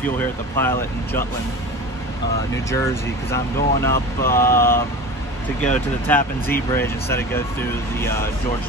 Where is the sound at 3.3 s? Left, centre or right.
Centre.